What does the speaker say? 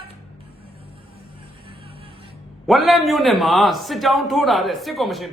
ဝက်လက်မြို့နယ်မှာစစ်ကြောင်းထိုးလာတဲ့စစ်ကော်မရှင်။